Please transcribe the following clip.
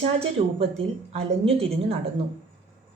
പിശാചരൂപത്തിൽ അലഞ്ഞുതിരിഞ്ഞു നടന്നു.